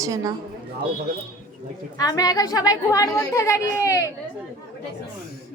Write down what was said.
না। আমরা এখন সবাই গুহার মধ্যে দাঁড়িয়ে।